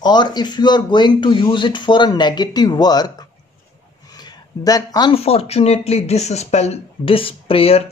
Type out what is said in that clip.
Or if you are going to use it for a negative work, then unfortunately this spell, this prayer